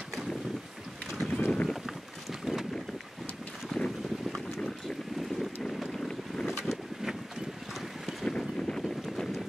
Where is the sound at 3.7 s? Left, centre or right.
Centre.